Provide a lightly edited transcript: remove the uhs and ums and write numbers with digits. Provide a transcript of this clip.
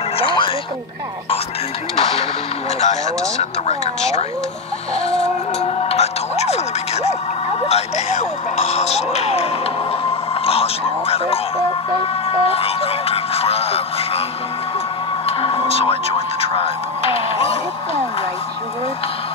In a way, both did. And I had to set the record straight. I told you from the beginning, I am a hustler. A hustler who had a goal. Welcome to the tribe, son. So I joined the tribe. It's all right, sugar.